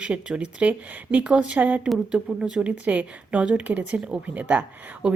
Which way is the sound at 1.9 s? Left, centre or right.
Centre.